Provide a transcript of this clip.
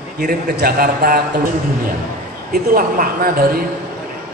Kirim ke Jakarta, ke seluruh dunia. Itulah makna dari.